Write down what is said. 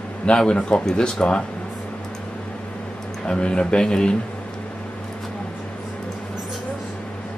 Now we're going to copy this guy and we're going to bang it in.